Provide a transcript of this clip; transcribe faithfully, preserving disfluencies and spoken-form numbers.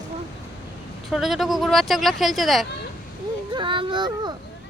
ছোট ছোট কুকুর বাচ্চাগুলো খেলছে দেখ।